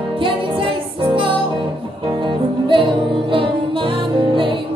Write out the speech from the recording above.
Can you taste the smoke? Remember my name.